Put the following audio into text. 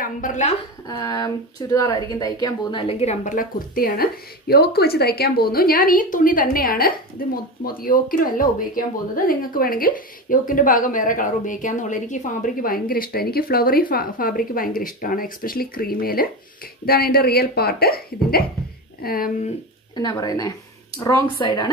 Umbrella ചുരിദാറായിരിക്കും തയ്ക്കാൻ പോകുന്നത്, അല്ലെങ്കിൽ അംബർല കുർത്തിയാണ്. യോക്ക് വെച്ച് തയ്ക്കാൻ പോകുന്നു. ഞാൻ ഈ തുണി തന്നെയാണ് ഇത് യോക്കിനുമല്ല ഉപയോഗിക്കാൻ പോകുന്നത്. നിങ്ങൾക്ക് വേണമെങ്കിൽ യോക്കിന്റെ ഭാഗം വേറെ കളർ ഉപയോഗിക്കാമെന്നുള്ളത്. എനിക്ക് ഈ ഫാബ്രിക് ഭയങ്കര ഇഷ്ടമാണ്. എനിക്ക് ഫ്ലവറി ഫാബ്രിക് ഭയങ്കര ഇഷ്ടമാണ്, എക്സ്പെഷ്യലി ക്രീമയിൽ. ഇതാണ് ഇതിന്റെ റിയൽ പാർട്ട്. ഇതിന്റെ എന്നാ പറയുന്നത്, റോങ് സൈഡാണ്.